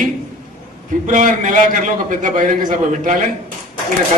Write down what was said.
ఫిబ్రవరి నెలాఖరులో ఒక పెద్ద బహిరంగ సభ పెట్టాలి.